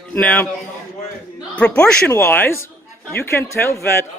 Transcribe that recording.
Now, proportion-wise, you can tell that